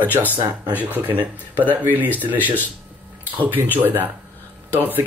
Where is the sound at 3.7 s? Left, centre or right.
Right.